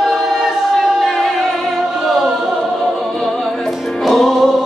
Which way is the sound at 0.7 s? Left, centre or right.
Centre.